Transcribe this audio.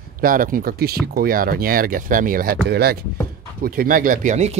Rárakunk a kis csikójára nyerget remélhetőleg. Úgyhogy meglepi a Niki.